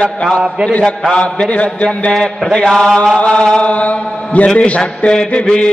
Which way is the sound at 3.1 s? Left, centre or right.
Left.